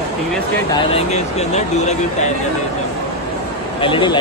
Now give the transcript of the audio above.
TVS के tyre आएंगे इसके अंदर, ड्यूराग्रिप टायर कहते हैं इसे। LED।